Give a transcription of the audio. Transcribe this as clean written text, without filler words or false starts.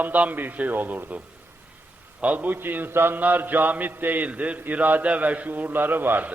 Bir şey olurdu. Halbuki insanlar camit değildir, irade ve şuurları vardır.